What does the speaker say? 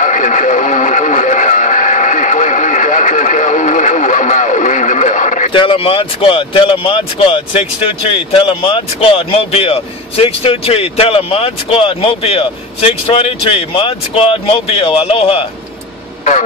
I couldn't tell who was who that time. 623 said I couldn't tell who was who. I'm out reading the mail. Tell Mod Squad, tell Mod Squad, 623, tell Mod Squad, Mobile, 623, tell Mod Squad, Mobile, 623, Mod Squad, Mobile, aloha.